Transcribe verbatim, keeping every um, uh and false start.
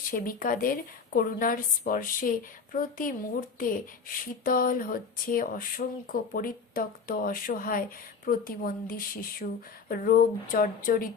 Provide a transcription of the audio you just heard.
সেবিকাদের করুণার স্পর্শে প্রতি মুহূর্তে শীতল হচ্ছে অসংখ্য পরিত্যক্ত অসহায় প্রতিবন্ধী শিশু, রোগ জর্জরিত।